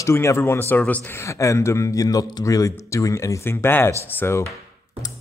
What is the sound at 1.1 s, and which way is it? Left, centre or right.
Speech, left.